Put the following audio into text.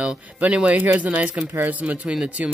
But anyway, here's a nice comparison between the two.